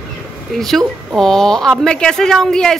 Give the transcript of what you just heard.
Issue, ओ अब मैं कैसे जाऊंगी?